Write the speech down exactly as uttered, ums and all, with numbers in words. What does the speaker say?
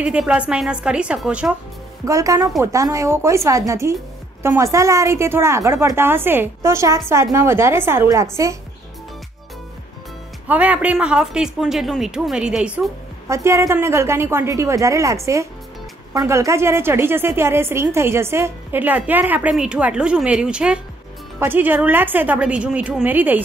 રીતે plus minus કરી શકો છો. ગલકાનો પોતાનો એવો કોઈ સ્વાદ નથી, તો મસાલા આ રીતે થોડા આગળ પડતા હશે તો શાક સ્વાદમાં વધારે સારું લાગશે. હવે આપણે એમાં હાફ ટીસ્પૂન જેટલું મીઠું ઉમેરી દઈશું. અત્યારે તમને ગલકાની ક્વોન્ટિટી વધારે લાગશે, પણ ગલકા જ્યારે ચડી જશે ત્યારે શ્રિંક થઈ જશે, એટલે અત્યારે આપણે મીઠું આટલું જ ઉમેર્યું છે. પછી જરૂર લાગશે તો આપણે બીજું મીઠું ઉમેરી દઈશું.